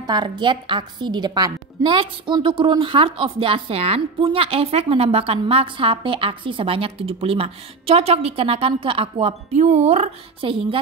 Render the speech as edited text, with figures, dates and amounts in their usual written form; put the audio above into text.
Target aksi di depan. Next, untuk rune Heart of the Ocean punya efek menambahkan max HP aksi sebanyak 75. Cocok dikenakan ke Aqua Pure sehingga